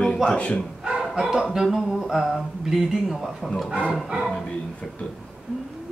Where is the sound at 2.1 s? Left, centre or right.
Centre.